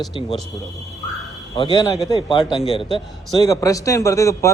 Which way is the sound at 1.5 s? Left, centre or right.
Centre.